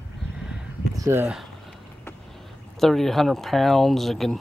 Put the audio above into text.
It's 30 to 100 pounds. It can